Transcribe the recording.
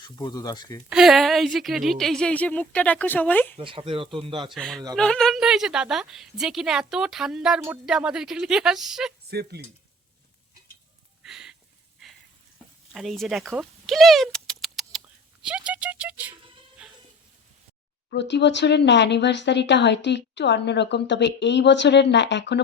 সুব্রত দাসকে। হ্যাঁ, এই যে ক্রেডিট, এই যে মুখটা দেখো সবাই। তার সাথে রতন দা আছে, আমাদের দাদা। না না না, এই যে দাদা, যে কিনা এত ঠান্ডার মধ্যে আমাদেরকে নিয়ে আসছে। সেফলি। আর এই যে দেখো কিলে চু চু চু চু চু। প্রতি বছরের না অ্যানিভার্সারিটা হয়তো একটু অন্যরকম, তবে এই বছরের না এখনো।